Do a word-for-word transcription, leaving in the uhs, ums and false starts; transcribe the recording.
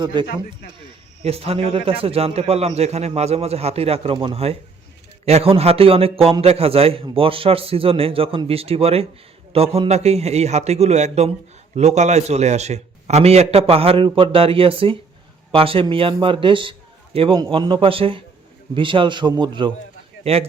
দেখুন, স্থানীয়দের কাছে জানতে পারলাম যে এখানে মাঝে মাঝে হাতির আক্রমণ হয়। এখন হাতি অনেক কম দেখা যায়। বর্ষার সিজনে যখন বৃষ্টি পড়ে তখন নাকি এই হাতিগুলো একদম লোকালয়ে চলে আসে। আমি একটা পাহাড়ের উপর দাঁড়িয়ে আছি, পাশে মিয়ানমার দেশ এবং অন্য পাশে বিশাল সমুদ্র। এক।